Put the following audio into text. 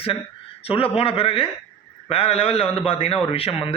So உள்ளே போன பிறகு வேறு லெவலில் வந்து பார்த்தீங்கன்னா ஒரு விஷயம் வந்து.